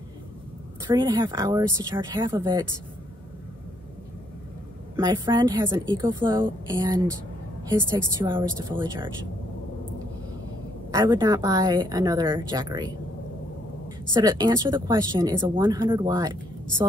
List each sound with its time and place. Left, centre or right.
0.8 s speech: centre
4.9 s speech: centre
8.2 s speech: centre
10.9 s speech: centre
14.1 s speech: centre